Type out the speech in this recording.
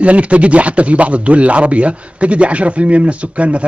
لأنك تجدي حتى في بعض الدول العربية تجدي 10% من السكان مثلا.